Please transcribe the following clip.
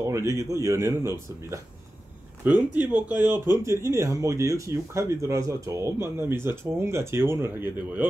오늘 여기도 연애는 없습니다. 범띠 볼까요? 범띠는 인해 한목이 역시 육합이 들어와서 좋은 만남이 있어 초혼과 재혼을 하게 되고요.